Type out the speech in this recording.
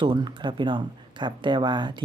0 ครับพี่น้องครับแต่ว่า